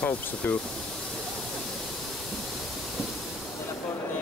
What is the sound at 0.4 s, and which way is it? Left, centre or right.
Speech, left.